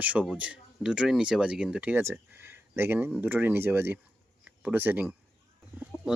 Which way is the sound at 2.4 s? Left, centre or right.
Right.